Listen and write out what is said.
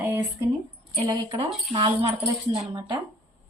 వేసుకుని ఇలాగ ఇక్కడ 4 మడతలు వచ్చిందనమాట.